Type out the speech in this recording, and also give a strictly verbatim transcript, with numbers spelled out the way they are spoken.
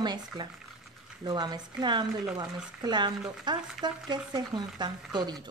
Mezcla. Lo va mezclando y lo va mezclando hasta que se juntan toditos.